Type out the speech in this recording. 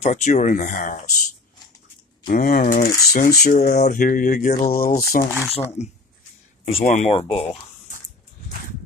Thought you were in the house. All right, since you're out here, you get a little something, something. There's one more bull.